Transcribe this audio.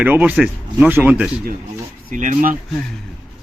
এটা over size 950। সিলের মাল। হ্যাঁ।